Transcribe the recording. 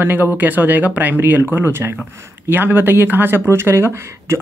बनेगा वो कैसा हो जाएगा, प्राइमरी अल्कोहल हो जाएगा। यहाँ पे बताइए कहाँ से अप्रोच करेगा, जो।